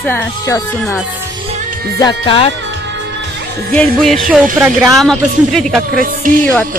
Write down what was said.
Сейчас у нас закат. Здесь будет шоу-программа. Посмотрите, как красиво тут.